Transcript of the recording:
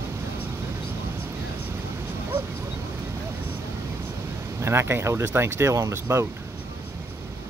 And I can't hold this thing still on this boat.